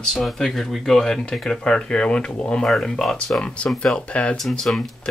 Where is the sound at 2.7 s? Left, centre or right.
Centre.